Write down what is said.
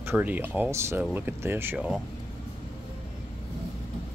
Pretty also. Look at this, y'all.